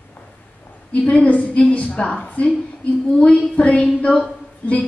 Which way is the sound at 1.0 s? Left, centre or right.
Left.